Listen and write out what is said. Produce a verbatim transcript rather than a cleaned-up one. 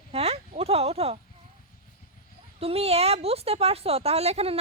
হ্যাঁ, উঠো উঠো। তুমি এ বুঝতে পারছো, তাহলে এখানে।